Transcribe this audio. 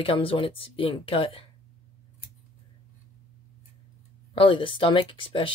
Comes when it's being cut. Probably the stomach, especially.